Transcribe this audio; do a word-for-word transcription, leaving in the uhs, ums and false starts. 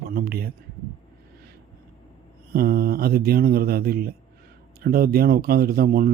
பண்ண முடியாது. அது தியானங்கிறது அது இல்லை. ரெண்டாவது, தியானம் உட்காந்துட்டு தான் பண்ணணும்.